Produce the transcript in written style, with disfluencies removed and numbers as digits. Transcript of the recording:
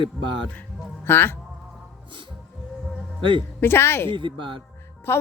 10 บาท ฮะ เฮ้ย ไม่ใช่ 20 บาท